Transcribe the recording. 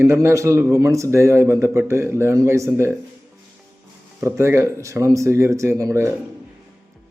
international women's ഡേയുമായി ബന്ധപ്പെട്ട് learn വൈസിന്റെ പ്രത്യേക ക്ഷണം സ്വീകരിച്ച് നമ്മുടെ